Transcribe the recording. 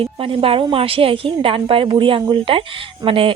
মানে 12 মাসে আর কি ডান পায়ের বুড়ি আঙুলটায় মানে।